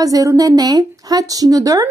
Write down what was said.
Fazer o neném ratinho dormir.